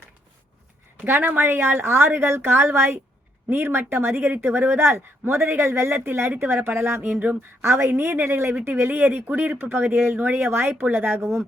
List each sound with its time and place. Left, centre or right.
1.0 s speech: right
4.8 s a woman's voice: right
8.7 s speech: right